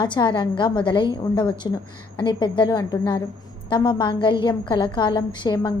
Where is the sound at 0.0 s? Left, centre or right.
Centre.